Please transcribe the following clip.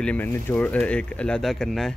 लिए मैंने जो एक अलहदा करना है।